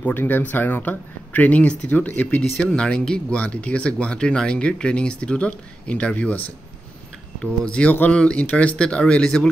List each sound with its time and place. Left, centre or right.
0.2 s speech: left; by 9.5 s centre